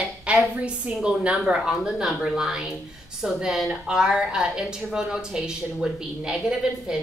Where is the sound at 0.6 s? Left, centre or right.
Centre.